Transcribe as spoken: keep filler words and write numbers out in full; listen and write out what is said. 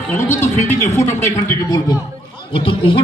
অনবদ্য fielding effort আমরা এখান থেকে বলবো, অর্থাৎ ওভার।